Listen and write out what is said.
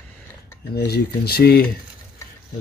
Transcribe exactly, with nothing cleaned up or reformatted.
And as you can see,